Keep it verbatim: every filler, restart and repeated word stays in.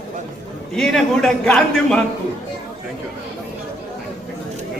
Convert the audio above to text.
ఈయన కూడా గాంధీ మాకు.